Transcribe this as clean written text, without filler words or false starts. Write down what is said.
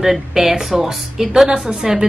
pesos. Ito nasa 7